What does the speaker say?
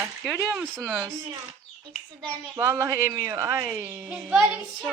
Görüyor musunuz? Emiyor. İkisi de emiyor. Vallahi emiyor. Ay. Biz böyle bir şey.